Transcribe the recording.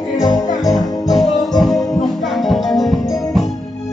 人讲啊，啊，阁香港。